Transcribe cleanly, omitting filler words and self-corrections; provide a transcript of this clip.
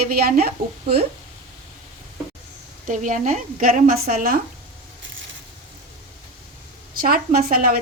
தேவையான உப்பு, தேவையான கரம் மசாலா, சாட் மசாலாவை.